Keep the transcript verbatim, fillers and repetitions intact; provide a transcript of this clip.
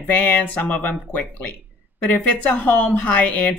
Advance, some of them quickly. But if it's a home high-end.